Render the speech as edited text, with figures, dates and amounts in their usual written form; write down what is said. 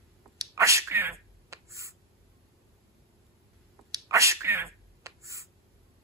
Aşkım. Aşkım.